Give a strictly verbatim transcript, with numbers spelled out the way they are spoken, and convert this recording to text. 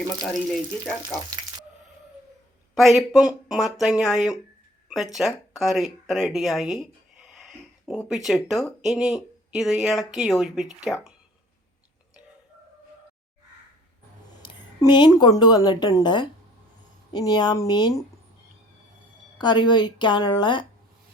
കറിയിലേക്ക് ചേർക്കാം. പരിപ്പും മത്തങ്ങായും വെച്ച കറി റെഡിയായി. മൂപ്പിച്ചിട്ടു. ഇനി ഇത് ഇളക്കി യോജിപ്പിക്കാം. മീൻ കൊണ്ടുവന്നിട്ടുണ്ട്. ഇനി ആ മീൻ കറി വയ്ക്കാനുള്ള.